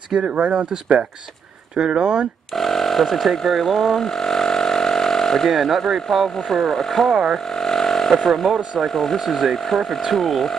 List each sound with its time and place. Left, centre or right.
0.2 s speech: right
2.5 s speech: centre
3.4 s a sound: centre
5.5 s speech: centre
7.3 s vehicle: centre
8.7 s speech: centre